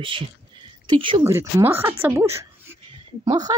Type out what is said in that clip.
Ты чё, говорит, махаться будешь? Махаться?